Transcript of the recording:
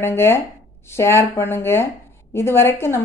பண்ணுங்க, ஷேர் பண்ணுங்க. இது வரைக்கும் நம்ம